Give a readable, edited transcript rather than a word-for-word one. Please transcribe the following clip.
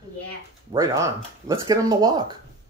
Yeah. Right on. Let's get him the walk.